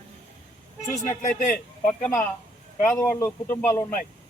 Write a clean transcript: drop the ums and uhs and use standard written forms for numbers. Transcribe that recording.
చూసినట్లయితే పక్కన పేదవాళ్ళు కుటుంబాలు ఉన్నాయి.